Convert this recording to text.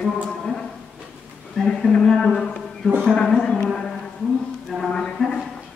መሰረት በሕክምና ዶክተርነት መመረቃችሁን ለማመልከት።